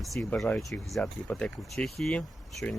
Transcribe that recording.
Всіх бажаючих взяти іпотеку в Чехії. Щойно.